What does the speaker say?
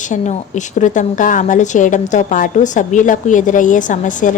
ను విస్తృతంగా అమలు చేయడంతో పాటు సభ్యులకు ఎదురయ్యే సమస్యలను.